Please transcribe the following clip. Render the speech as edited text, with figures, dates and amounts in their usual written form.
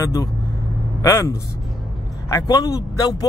Anos. Aí quando dá um pouco.